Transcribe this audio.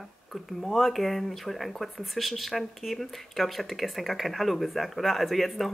Guten Morgen, ich wollte einen kurzen Zwischenstand geben. Ich glaube, ich hatte gestern gar kein Hallo gesagt, oder? Also jetzt noch.